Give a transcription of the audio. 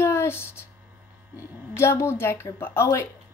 Just double decker bus. Oh wait.